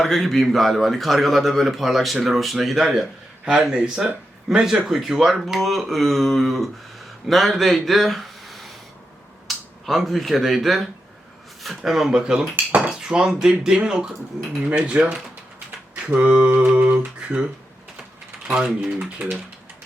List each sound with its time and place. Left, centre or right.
0.0 s a man's voice: centre
18.4 s speech: centre